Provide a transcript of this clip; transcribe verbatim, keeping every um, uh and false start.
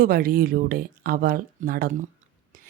വഴിയിലൂടെ അവൾ നടന്നു.